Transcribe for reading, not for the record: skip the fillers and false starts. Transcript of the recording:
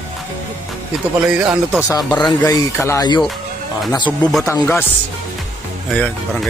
Ito pala ano to sa Barangay Calayo, Nasugbu, Batangas. Ayan, Barangay.